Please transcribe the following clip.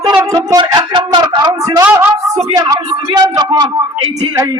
বদরের যুদ্ধের এক নম্বর কারণ ছিল আবু সুফিয়ান যখন এই